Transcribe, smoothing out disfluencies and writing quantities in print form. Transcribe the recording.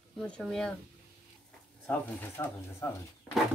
Mucho miedo. Záfense, záfense, záfense.